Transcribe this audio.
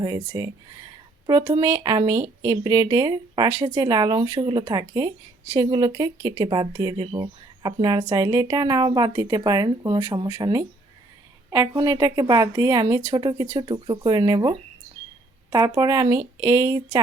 হয়েছে। প্রথমে আমি এই ব্রেডের পাশে যে লাল অংশগুলো থাকে সেগুলোকে কেটে বাদ দিয়ে দেব। আপনারা চাইলে এটা নাও বাদ দিতে পারেন, কোনো সমস্যা নেই। এখন এটাকে বাদ দিয়ে আমি ছোট কিছু টুকরো করে নেব। তারপরে আমি এই